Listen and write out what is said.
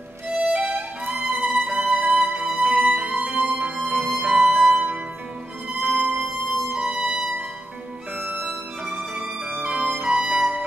(no speech)